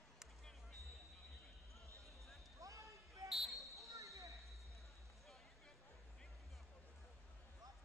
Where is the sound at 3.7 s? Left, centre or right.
Right.